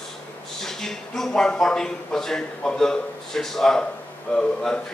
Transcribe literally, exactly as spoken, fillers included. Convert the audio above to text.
sixty-two point one four percent of the seats are, uh, are.